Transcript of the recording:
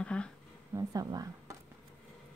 นะคะ มันสว่าง